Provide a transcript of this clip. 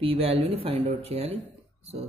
P వాల్యూని find out చేయాలి. So.